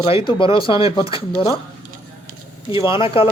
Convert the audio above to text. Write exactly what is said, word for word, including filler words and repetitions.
రైతు భరోసా అనే పథకం ద్వారా ఈ వానాకాలం.